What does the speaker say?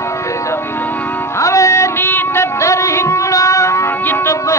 حويلي ته در هڪڙا جت.